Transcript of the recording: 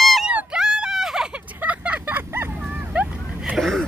You got it!